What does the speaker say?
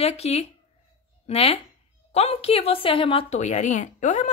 Aqui, né? Como que você arrematou, Yarinha? Eu arrematei.